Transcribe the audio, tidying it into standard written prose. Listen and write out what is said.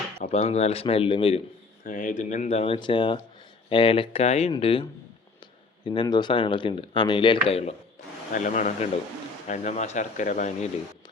അപ്പോൾ നമുക്ക് നല്ല സ്മെല്ലും വരും. ഇതിനെന്താണെന്ന് വെച്ചാൽ ഏലക്കായ ഉണ്ട്, പിന്നെ എന്തോ സാധനങ്ങളൊക്കെ ഉണ്ട്. ആ മെയിൻ ഏലക്കായുള്ളൂ, നല്ല മണമൊക്കെ ഉണ്ടാവും. അതിന് നമ്മൾ ആ ശർക്കര പാനിയില്ലേ.